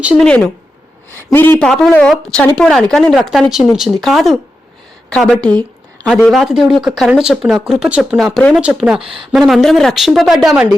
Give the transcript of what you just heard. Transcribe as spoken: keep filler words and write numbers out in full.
నేను మీరు ఈ పాపంలో చనిపోవడానికా నేను రక్తాన్ని చిందించింది? కాదు. కాబట్టి ఆ దేవాతి దేవుడి యొక్క కరుణ చొప్పున, కృప చొప్పున, ప్రేమ చొప్పున మనం అందరం రక్షింపబడ్డామండి.